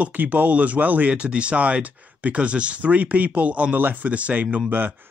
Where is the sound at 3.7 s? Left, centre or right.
Right.